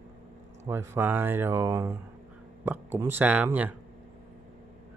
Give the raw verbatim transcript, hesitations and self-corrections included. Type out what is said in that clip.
Wifi rồi bắt cũng xa lắm nha.